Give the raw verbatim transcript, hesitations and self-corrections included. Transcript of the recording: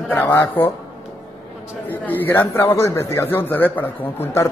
Trabajo y, y gran trabajo de investigación se ve para conjuntar.